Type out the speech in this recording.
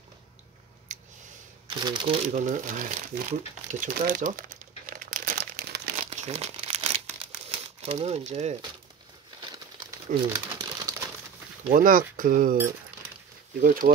그리고 이거는 이불 대충 까야죠. 대충. 저는 이제 워낙 이걸 좋아.